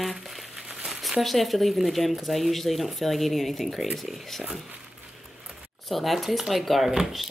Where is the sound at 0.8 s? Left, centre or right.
Centre.